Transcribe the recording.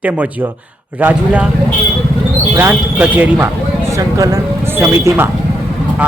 તેમજ રાજુલા પ્રાંત કચેરીમાં સંકલન સમિતિમાં.